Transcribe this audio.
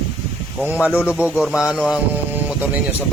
Kung malulubog or maano ang motor ninyo sa